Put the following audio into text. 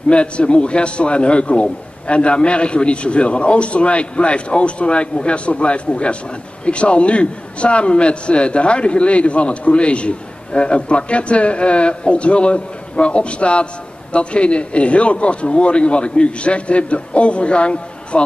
Met Moergestel en Heukelom. En daar merken we niet zoveel van. Oosterwijk blijft Oosterwijk, Moergestel blijft Moergestel. En ik zal nu samen met de huidige leden van het college een plaquette onthullen waarop staat datgene in hele korte bewoordingen wat ik nu gezegd heb, de overgang van